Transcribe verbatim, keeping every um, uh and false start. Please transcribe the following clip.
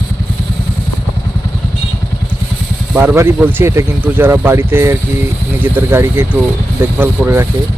বারবারই বলছি, এটা কিন্তু যারা বাড়িতে আর কি নিজেদের গাড়িকে একটু দেখভাল করে রাখে।